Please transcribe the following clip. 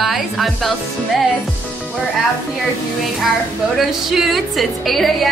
Guys, I'm Belle Smith. We're out here doing our photo shoots. It's 8 a.m.